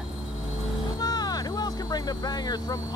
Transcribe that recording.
Come on, who else can bring the bangers from